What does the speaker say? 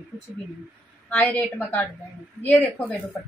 कुछ भी नहीं, आए रेट में काट देंगे। ये देखो बे दुपट्टा।